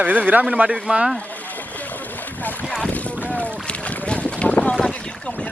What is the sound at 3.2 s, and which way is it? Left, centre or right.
Boat, left.